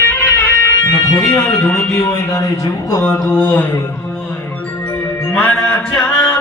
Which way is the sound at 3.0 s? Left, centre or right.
Centre.